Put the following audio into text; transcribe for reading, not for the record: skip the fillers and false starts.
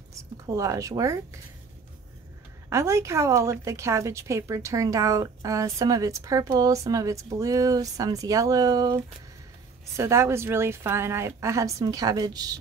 Some collage work. I like how all of the cabbage paper turned out. Some of it's purple, some of it's blue, some's yellow. So that was really fun. I have some cabbage.